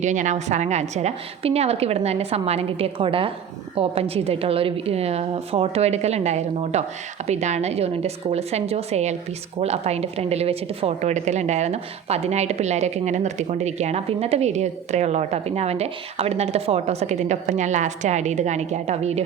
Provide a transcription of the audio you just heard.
ഞാൻ അവസാനം കാണിച്ചു തരാം. പിന്നെ അവർക്ക് ഇവിടെ നിന്ന് തന്നെ സമ്മാനം കിട്ടിയ കുട ഓപ്പൺ ചെയ്തിട്ടുള്ളൊരു ഫോട്ടോ എടുക്കലുണ്ടായിരുന്നു കേട്ടോ. അപ്പോൾ ഇതാണ് ജോനുവിന്റെ school, saint Jose ALP school. അപ്പോൾ അതിന്റെ ഫ്രണ്ടിൽ വെച്ചിട്ട് ഫോട്ടോ എടുക്കലുണ്ടായിരുന്നു. അപ്പോൾ അതിനായിട്ട് പിള്ളേരൊക്കെ ഇങ്ങനെ നിർത്തിക്കൊണ്ടിരിക്കുകയാണ്. അപ്പോൾ ഇന്നത്തെ വീഡിയോ ഇത്രയേ ഉള്ളൂ കേട്ടോ. പിന്നെ അവന്റെ അവിടെ നിന്ന് എടുത്ത ഫോട്ടോസൊക്കെ ഇതിന്റെ ഒപ്പം ഞാൻ ലാസ്റ്റ് ആഡ് ചെയ്ത് കാണിക്കാം കേട്ടോ. വീഡിയോ.